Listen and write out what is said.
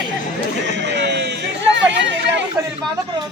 சின்ன பையன் தெரியாம சொல்லிருப்பான். அதை கூட.